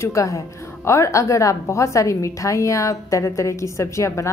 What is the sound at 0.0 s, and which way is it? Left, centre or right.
A woman's voice, left.